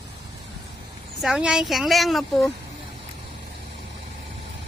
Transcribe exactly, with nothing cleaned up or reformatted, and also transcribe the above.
เสาใหญ่แข็งแรงเนาะปู